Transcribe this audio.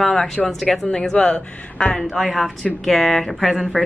Mom actually wants to get something as well, and I have to get a present for